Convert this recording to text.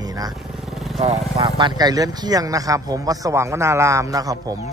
นี่นะ ก็ฝากบ้านไก่เลื่อนเคียงนะครับผมวัดสว่างวนารามนะครับผม